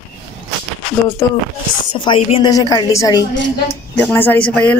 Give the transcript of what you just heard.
दोस्तों, सफाई भी अंदर से कर ली सारी, देखना सारी सफाई।